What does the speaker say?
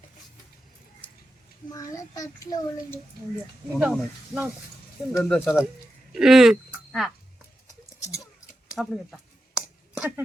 மழை தட்டுல விழுது. இந்த சதை. ம். சாப்பிடுங்கப்பா.